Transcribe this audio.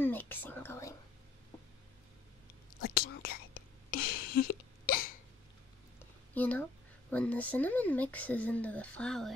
Mixing going. Looking good. You know, when the cinnamon mixes into the flour,